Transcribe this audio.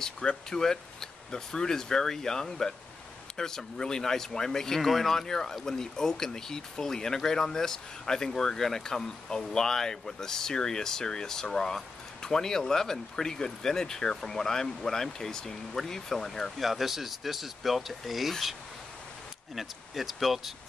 Grip to it. The fruit is very young, but there's some really nice winemaking going on here. When the oak and the heat fully integrate on this, I think we're going to come alive with a serious, serious Syrah. 2011, pretty good vintage here from what I'm tasting. What are you feeling here? Yeah, this is built to age, and it's built.